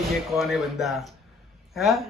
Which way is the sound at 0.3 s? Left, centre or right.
Centre.